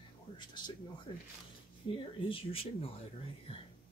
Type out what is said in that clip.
Where's the signal head? Here is your signal head right here.